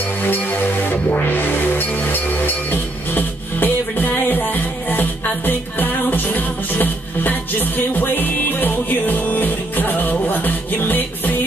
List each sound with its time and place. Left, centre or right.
0.2 s music: left